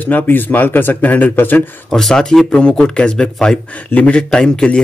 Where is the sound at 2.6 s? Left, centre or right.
Left.